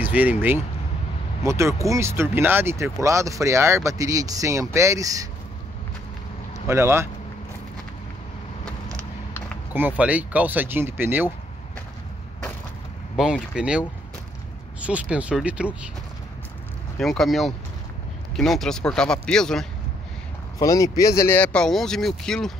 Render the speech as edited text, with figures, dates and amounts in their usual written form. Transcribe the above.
Verem bem. Motor Cummins, turbinado, interculado, frear, bateria de 100 amperes. Olha lá. Como eu falei, calçadinho de pneu, bom de pneu, suspensor de truque. É um caminhão que não transportava peso, né? Falando em peso, ele é para 11 mil quilos.